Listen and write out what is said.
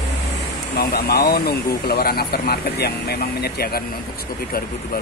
Mau nggak mau nunggu keluaran aftermarket yang memang menyediakan untuk Scoopy 2022.